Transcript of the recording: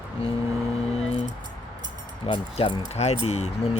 วันจันทร์ขายดี มื้อนี้